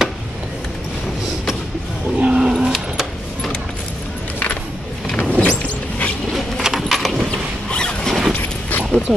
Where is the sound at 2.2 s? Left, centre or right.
Centre.